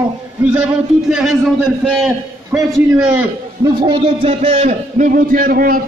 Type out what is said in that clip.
Nous avons toutes les raisons de le faire. Continuez, nous ferons d'autres appels, nous vous tiendrons.